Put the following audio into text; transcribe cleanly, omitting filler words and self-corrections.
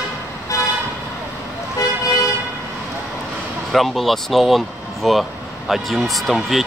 Храм был основан в XI веке.